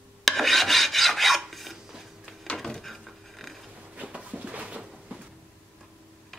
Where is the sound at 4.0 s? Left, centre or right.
Right.